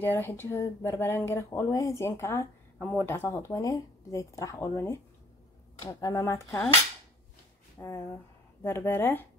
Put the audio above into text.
ሕጂ በርበረን ገይረ ክቆልዎ እየ። እዚአን ከዓ ኣብ መወዳእታ ከእትወን እየ፣ ብዘይቲ ጥራሕ ክቆልወን እየ። ቀመማት ከዓ በርበረ።